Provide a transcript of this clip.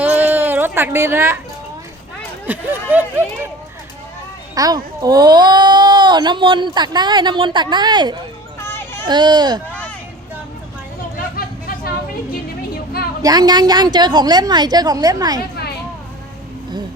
อ รถตักดินฮะ เอาโอ้ น้ำมนต์ตักได้ น้ำมนต์ตักได้ เออ แล้วข้าวเช้าไม่ได้กินยังไม่หิวข้าว ยังยังยังเจอของเล่นใหม่ เจอของเล่นใหม่ ไม่ไป เออ